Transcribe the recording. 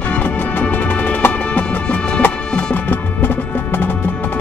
(no speech)